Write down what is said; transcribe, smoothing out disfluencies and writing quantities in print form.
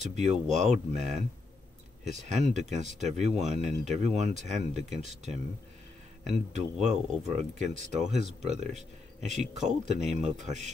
To be a wild man, his hand against everyone, and everyone's hand against him, and dwell over against all his brothers. And she called the name of